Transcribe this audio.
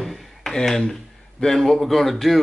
And then what we're going to do